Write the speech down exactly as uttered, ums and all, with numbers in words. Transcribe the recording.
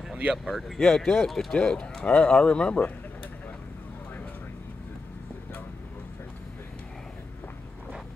On the up part. Yeah, it did. It did. I, I remember.